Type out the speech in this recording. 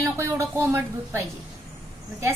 नको एवढं कोमट दूध पाहिजे. मग त्या.